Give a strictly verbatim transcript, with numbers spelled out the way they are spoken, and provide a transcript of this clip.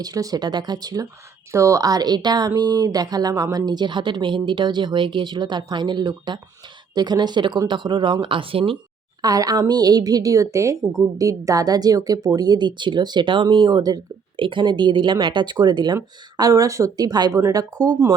ছিল সেটা দেখাচ্ছিল। তো আর এটা আমি দেখালাম আমার নিজের হাতের মেহেন্দিটাও যে হয়ে গিয়েছিলো তার ফাইনাল লুকটা। তো এখানে সেরকম তখনও রং আসেনি। আর আমি এই ভিডিওতে গুড্ডির দাদা যে ওকে পরিয়ে দিচ্ছিল সেটাও আমি ওদের এখানে দিয়ে দিলাম, অ্যাটাচ করে দিলাম। আর ওরা সত্যি ভাই বোনেরা খুব।